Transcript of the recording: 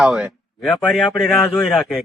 આવે. વેપારી આપણી રાહ જોઈ રાખે.